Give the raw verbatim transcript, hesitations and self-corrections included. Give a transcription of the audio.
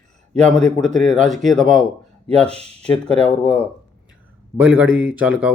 यामध्ये कुठेतरी राजकीय दबाव या शेतकऱ्यावर व बैलगाडी चालकावर.